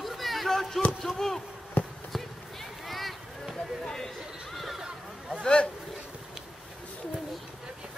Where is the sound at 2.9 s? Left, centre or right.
Centre.